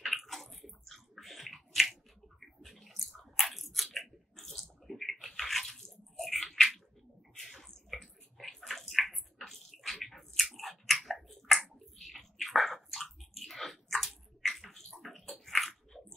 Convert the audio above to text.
(no speech)